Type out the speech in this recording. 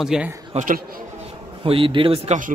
पहुँच गए हैं हॉस्टल। वही 1:30 बजे तक हॉस्टल।